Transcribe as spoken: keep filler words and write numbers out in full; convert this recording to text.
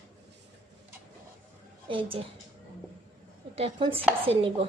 এই যে এটা এখন ছেঁচে নিব।